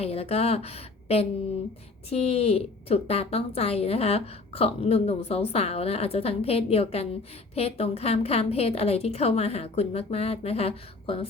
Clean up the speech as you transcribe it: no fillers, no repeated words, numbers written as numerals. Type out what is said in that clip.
แล้วก็เป็นที่ถูกตาต้องใจนะคะของหนุ่มๆสาวๆนะอาจจะทั้งเพศเดียวกันเพศตรงข้ามข้ามเพศอะไรที่เข้ามาหาคุณมากๆนะคะคน